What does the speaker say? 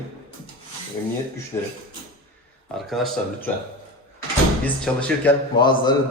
Emniyet güçleri. Arkadaşlar lütfen. Biz çalışırken bazıları